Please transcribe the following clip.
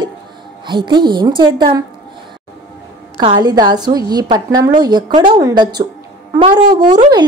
అయితే ఏం చేద్దాం? కాళిదాసు ఈ పట్నంలో ఎక్కడో ఉండొచ్చు, మరో ఊరు.